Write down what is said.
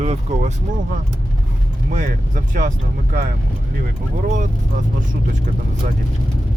Додаткова смуга. Ми завчасно вмикаємо лівий поворот, у нас маршруточка там ззаді.